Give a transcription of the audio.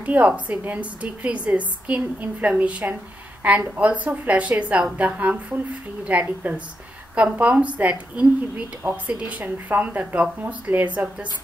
Antioxidants decreases skin inflammation and also flushes out the harmful free radicals, compounds that inhibit oxidation from the topmost layers of the skin.